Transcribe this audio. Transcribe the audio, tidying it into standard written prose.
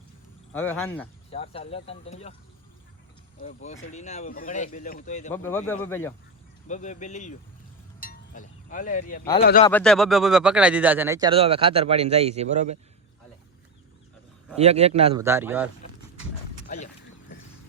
હવે હાનના. ચાર ચાર લ્યો, તન તન લ્યો. હવે ભોસડી ના, હવે બબે બે લેવું તોય. બબે બબે બબે લ્યો. બબે બે લઈ લ્યો. હાલે. હાલે હરિયા. હાલો, જો આ બધા બબે બબે પકડાઈ દીધા છે ને અત્યારે જો હવે ખાતર પાડીને જાય છે, બરોબર. એક એક ના હાથમાં ધાર્યો, હાલ. હાલ્યો.